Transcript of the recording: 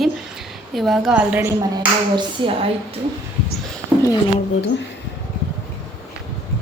ಇವಾಗ ಆಲ್ರೆಡಿ ಮನೆಯೆಲ್ಲ ಒರೆಸಿ ಆಯಿತು, ನೀವು ನೋಡ್ಬೋದು.